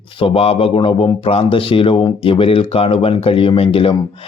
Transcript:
സ്വഭാവഗുണവും പ്രാന്തശീലവും ഇവരിൽ കാണുവാൻ കഴിയുമെങ്കിലും.